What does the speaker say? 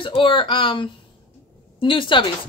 Or new subbies.